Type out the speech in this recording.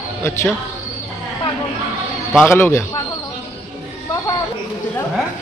अच्छा, पागल हो गया।